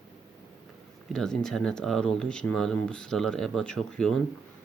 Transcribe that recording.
Biraz internet ağır olduğu için malum bu sıralar EBA çok yoğun.